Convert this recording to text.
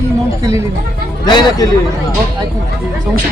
नोंद केलेली नाही. नाही ना केली. मग ऐकून संशयित.